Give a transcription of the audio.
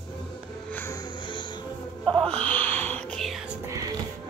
Oh, okay, that's bad.